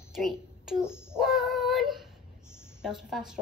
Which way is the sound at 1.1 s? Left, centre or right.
Centre.